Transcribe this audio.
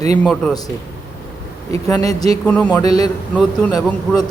Dream মোটরসে। এখানে যে কোনো মডেলের নতুন এবং পুরাতন।